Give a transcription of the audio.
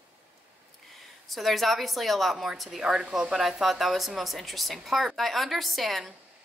So there's obviously a lot more to the article, but I thought that was the most interesting part. I understand.